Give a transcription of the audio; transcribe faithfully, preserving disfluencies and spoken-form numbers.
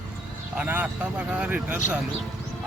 आणि आता बघा, रिटर्न झालो.